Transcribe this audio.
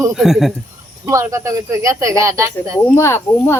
তোমার কথা কইতে গেছে গা ডাক্তার। বৌমা বৌমা।